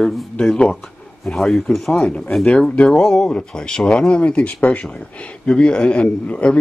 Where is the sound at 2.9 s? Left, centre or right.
Centre.